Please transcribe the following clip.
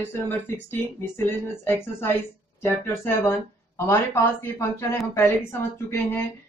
Question number 16, miscellaneous exercise chapter 7। हमारे पास ये function है, हम पहले भी समझ चुके हैं।